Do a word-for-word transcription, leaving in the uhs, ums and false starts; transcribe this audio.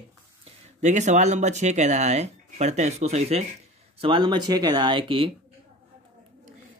देखिए सवाल नंबर छः कह रहा है, पढ़ते हैं इसको सही से। सवाल नंबर छः कह रहा है कि।